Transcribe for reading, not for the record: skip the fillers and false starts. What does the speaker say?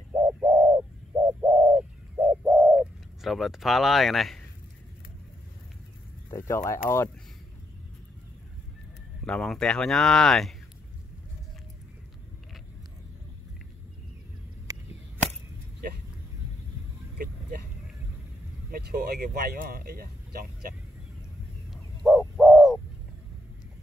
សរុបលទ្ធផលហើយនេះទៅជាប់ឯអូតដល់មកផ្ទះវិញហើយ គេមិនឈរឲ្យគេវាយមកអីចង់ចាប់។